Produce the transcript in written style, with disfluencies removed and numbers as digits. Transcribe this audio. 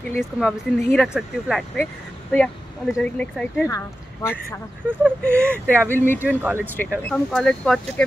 के लिए इसको मैं ऑब्वियसली नहीं रख सकती हूँ फ्लैट पे। तो या कॉलेज जाने के लिए एक्साइटेड? हाँ, बहुत ज़्यादा। तो yeah will meet you in college straight away. हम कॉलेज पहुंच चुके हैं।